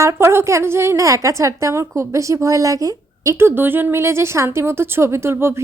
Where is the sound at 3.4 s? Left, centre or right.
Right.